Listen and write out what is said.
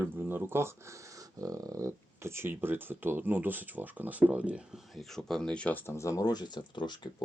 Люблю на руках точить бритви, то, ну, досить важко насправді. Якщо певний час там заморочиться, трошки.